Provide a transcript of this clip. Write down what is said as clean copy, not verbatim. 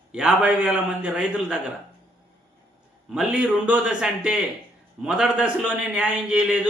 50,000 మంది రైతుల దగ్గర. మళ్ళీ రెండో దశ అంటే మొదటి దశలోనే న్యాయం చేయలేదు.